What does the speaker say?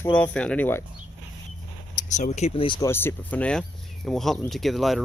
What I've found anyway. So we're keeping these guys separate for now, and we'll hunt them together later.